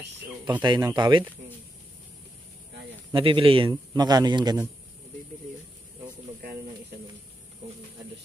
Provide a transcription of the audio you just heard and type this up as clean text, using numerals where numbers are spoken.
Pangtay ng pawid? Kaya. Nabibili yun? Magkano yun ganun? Nabibili yun. Ewan ko magkano ng isa nun. Kung halos.